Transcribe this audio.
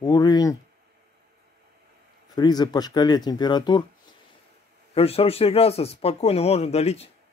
Уровень фриза по шкале температур. Короче, 44 градуса спокойно можно долить.